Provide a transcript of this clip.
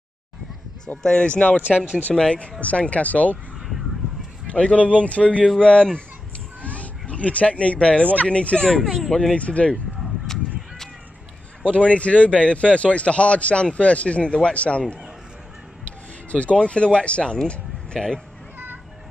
So Bailey's now attempting to make a sandcastle. Are you going to run through your technique, Bailey? What do you need to do? What do you need to do? What do I need to do, Bailey? First, so it's the hard sand first, isn't it? The wet sand. So he's going for the wet sand. Okay.